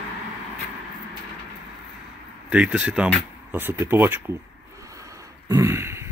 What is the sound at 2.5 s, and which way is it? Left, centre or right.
Speech, centre.